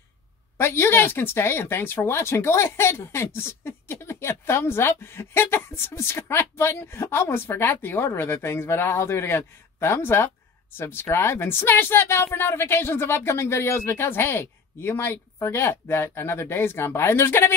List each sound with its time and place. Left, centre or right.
0.6 s speech: left